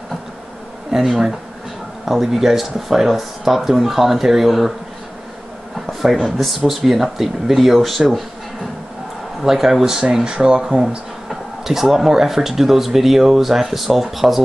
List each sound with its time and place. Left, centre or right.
0.9 s speech: centre
5.9 s a sound: centre
6.2 s speech: centre
9.4 s speech: centre
10.2 s speech: right; by 14.4 s centre